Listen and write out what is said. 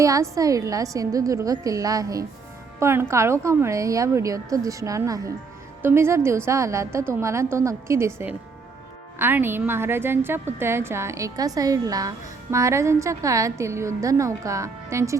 याच साईडला सिंधुदुर्ग किल्ला आहे, पण काळोखामुळे या व्हिडिओत तो दिसणार नाही. तुम्ही जर दिवसा आला तर तुम्हाला तो नक्की दिसेल. आणि महाराजांच्या पुतळ्याच्या एका साईडला महाराजांच्या काळातील युद्धनौका, त्यांची.